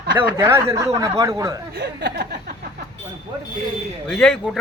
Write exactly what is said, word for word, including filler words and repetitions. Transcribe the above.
இந்த ஒரு ஜெராக்ஸ் இருக்குது, உன்னை போட்டு கொடு. விஜய் குற்ற.